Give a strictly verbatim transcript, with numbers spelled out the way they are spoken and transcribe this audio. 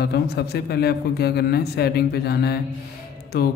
बताता हूँ। सबसे पहले आपको क्या करना है, सेटिंग पे जाना है। तो।